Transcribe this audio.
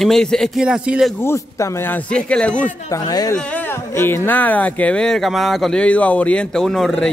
Y me dice, es que él así le gusta, así es que le gustan a él. Y nada que ver, camarada, cuando yo he ido a Oriente, uno.